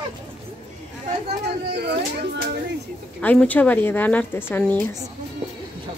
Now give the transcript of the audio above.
Hay mucha variedad en artesanías.